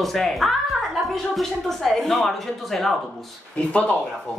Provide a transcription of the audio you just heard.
6. Ah, la Peugeot 206. No, la 206 l'autobus. Il fotografo.